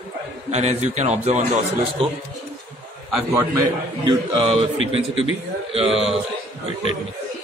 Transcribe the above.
And as you can observe on the oscilloscope, I've got my frequency to be wait, let me.